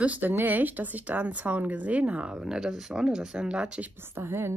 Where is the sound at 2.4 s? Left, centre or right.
Centre.